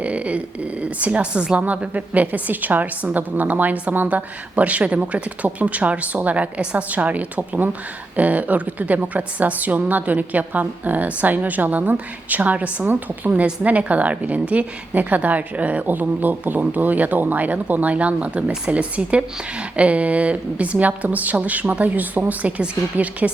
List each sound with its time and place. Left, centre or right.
0.0 s a woman's voice: right